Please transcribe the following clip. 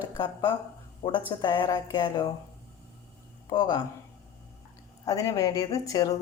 കപ്പ ഉടച്ച് തയ്യാറാക്കിയാലോ? പോകാം. അതിന് വേണ്ടിയത്.